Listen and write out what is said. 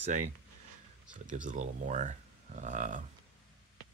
Say. So it gives it a little more.